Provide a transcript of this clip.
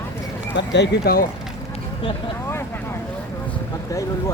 ปัจจัยคือเก่า ปัจจัยล้วนๆ